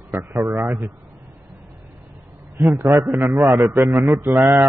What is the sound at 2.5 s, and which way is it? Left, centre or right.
A man's voice, right.